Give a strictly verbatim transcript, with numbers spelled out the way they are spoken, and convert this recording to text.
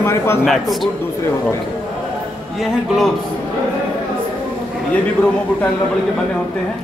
हमारे पास Next. Boot दूसरे होते हैं। ये हैं ग्लोव्स, ये भी ब्रोमोबुटाइल रबड़ के बने होते हैं।